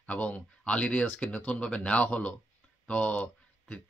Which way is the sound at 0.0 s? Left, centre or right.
Left.